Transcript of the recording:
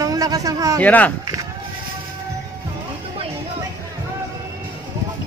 Ang lakas ng hangin. Yan na.